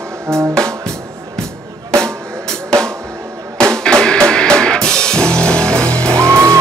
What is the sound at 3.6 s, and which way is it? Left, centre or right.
Drum kit, centre.